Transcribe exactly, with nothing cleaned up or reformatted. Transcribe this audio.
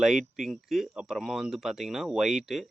Light pink, அப்புறமா வந்து பார்த்திங்கன்னா ஒயிட்டு.